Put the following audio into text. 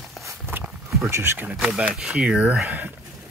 We're just gonna go back here.